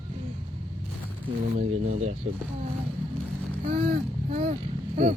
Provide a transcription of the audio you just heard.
Ano naman ganyan reaction?